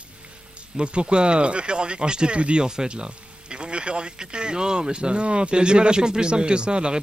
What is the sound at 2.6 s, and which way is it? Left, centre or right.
Speech, right.